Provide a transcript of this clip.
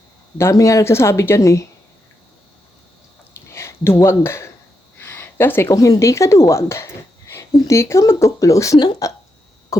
Dami nga nagsasabi dyan eh. Duwag. Kasi kung hindi ka duwag, hindi ka magko-close ng